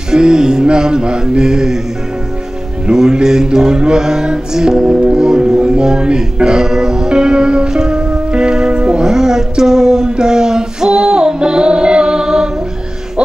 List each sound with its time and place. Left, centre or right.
0.1 s music: right
2.9 s music: right
9.0 s a sound: right